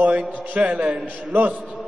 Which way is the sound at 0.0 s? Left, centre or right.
Right.